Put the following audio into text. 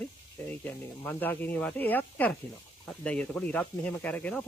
ඒ කියන්නේ මන්දාකිණිය වටේ එයත් කැරකෙනවා. හරි. දැන් එතකොට ඉරත් මෙහෙම කැරකෙනවා.